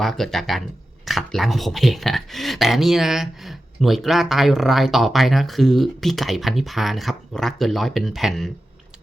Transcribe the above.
ว่าเกิดจากการขัดล้างของผมเองนะแต่นี่นะ หน่วยกล้าตายรายต่อไปนะ คือพี่ไก่พันนิพานะครับ รักเกินร้อยเป็นแผ่น